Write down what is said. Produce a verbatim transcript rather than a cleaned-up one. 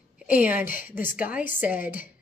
And this guy said,